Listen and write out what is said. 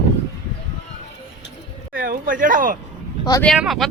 ઉપર ચડાવો. અત્યારમાં.